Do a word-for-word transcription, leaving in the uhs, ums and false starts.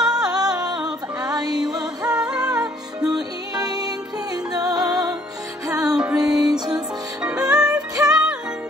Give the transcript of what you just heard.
I will have no inkling of how gracious life can.